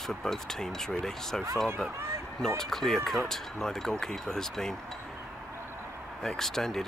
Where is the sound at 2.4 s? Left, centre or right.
Centre.